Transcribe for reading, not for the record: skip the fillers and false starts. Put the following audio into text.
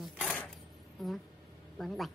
Bao nhiêu? 47.